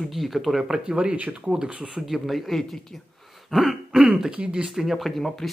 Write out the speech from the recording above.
Судьи, которая противоречит кодексу судебной этики. Такие действия необходимо.